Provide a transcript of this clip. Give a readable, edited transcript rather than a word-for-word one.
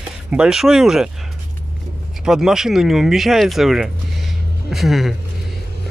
Большой уже. Под машину не умещается уже.